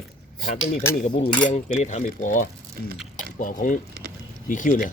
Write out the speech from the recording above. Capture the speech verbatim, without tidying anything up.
ถามทั้งนี้ทั้งนี้ก็บ่รู้เรื่องก็เลยถามไอ้ปอ อืม ปอของ ซีคิวเนี่ย